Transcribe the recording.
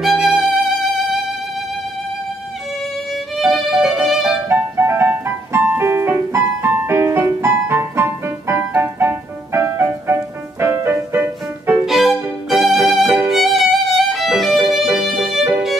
(no speech)